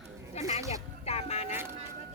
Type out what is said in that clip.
เจ้าหนาอย่าตามมานะ